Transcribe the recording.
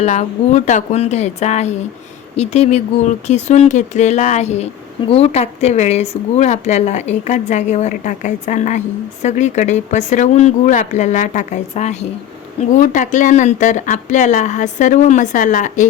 गूळ टाकून घ्यायचा आहे. इथे मी गूळ खिसून घेतलेला आहे. गूळ टाकते वेळेस गूळ आपल्याला एकाच जागेवर टाकायचा नाही, सगळीकडे पसरवून गूळ आपल्याला टाकायचा आहे. गूळ टाकल्यानंतर आपल्याला हा सर्व मसाला एक